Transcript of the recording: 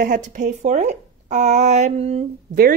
I had to pay for it. I'm very